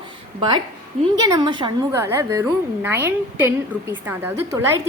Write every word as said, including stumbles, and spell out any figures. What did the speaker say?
But இங்கே நம்ம சண்முகால வெறும் nine ten rupees தான், அதாவது தொள்ளாயிரத்தி.